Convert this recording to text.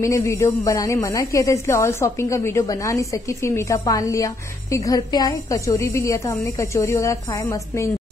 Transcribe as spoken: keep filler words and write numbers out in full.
मैंने वीडियो बनाने मना किया था, इसलिए ऑल शॉपिंग का वीडियो बना नहीं सकी। फिर मीठा पान लिया, फिर घर पे आए, कचौरी भी लिया था हमने, कचौरी वगैरह खाए मस्त में।